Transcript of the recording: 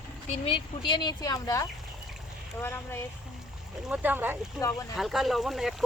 3 minute ফুটিয়ে নিয়েছি আমরা। এবার আমরা এর মধ্যে আমরা একটু হালকা লবণ অ্যাড।